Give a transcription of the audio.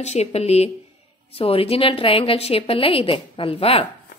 ಶೇಪಲ್ಲಿ? So original triangle ಶೇಪಲ್ಲೇ ಇದೆ ಅಲ್ವಾ?